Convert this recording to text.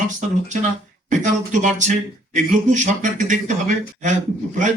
সংস্থান হচ্ছে না, বেকারত্ব বাড়ছে, এগুলোকেও সরকারকে দেখতে হবে। হ্যাঁ, প্রায়।